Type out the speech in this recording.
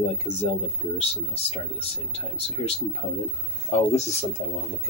Like a Zelda first, and they'll start at the same time. So here's component. Oh, this is something I want to look